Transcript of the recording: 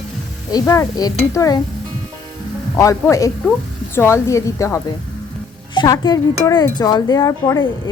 এইবার এর ভিতরে অল্প একটু জল দিয়ে দিতে হবে। শাকের ভিতরে জল দেওয়ার পরে।